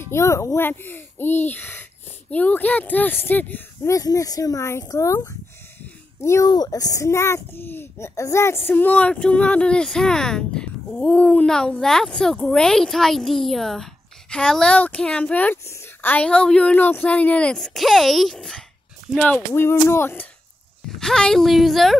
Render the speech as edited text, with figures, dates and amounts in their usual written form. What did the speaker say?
When you get tested with Mr. Michael, you snatch that smart out of his hand. Ooh, now that's a great idea. Hello, campers. I hope you're not planning an escape. No, we were not. Hi, loser.